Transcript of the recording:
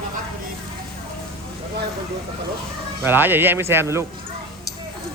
เวลาอย่าแย่งพี่แซมนะลูก